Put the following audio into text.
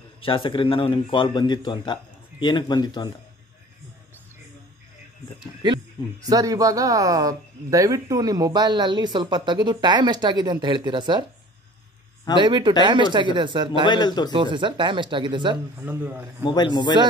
ಶಾಸಕರಿಂದನೂ ನಿಮ್ಗೆ ಕಾಲ್ ಬಂದಿತ್ತು ಅಂತ, ಏನಕ್ಕೆ ಬಂದಿತ್ತು ಅಂತ? ಇಲ್ಲ ಸರ್, ಇವಾಗ ದಯವಿಟ್ಟು ನಿಮ್ಮ ಮೊಬೈಲ್ನಲ್ಲಿ ಸ್ವಲ್ಪ ತೆಗೆದು ಟೈಮ್ ಎಷ್ಟಾಗಿದೆ ಅಂತ ಹೇಳ್ತೀರಾ ಸರ್? ದಯವಿಟ್ಟು ಟೈಮ್ ಎಷ್ಟಾಗಿದೆ ಸರ್? ಮೊಬೈಲಲ್ಲಿ ತೋರಿಸಿ. ತೋರಿಸಿ ಸರ್, ಟೈಮ್ ಎಷ್ಟಾಗಿದೆ sir? Mobile. Sir.